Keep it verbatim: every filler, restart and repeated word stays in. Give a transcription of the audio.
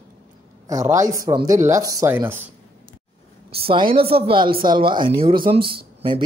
arise from the left sinus. Sinus of Valsalva aneurysms may be